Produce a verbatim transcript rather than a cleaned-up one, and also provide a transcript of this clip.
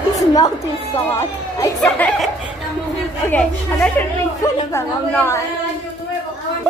It's melted sauce. I said. Okay, I'm not trying to make fun of them. I'm not.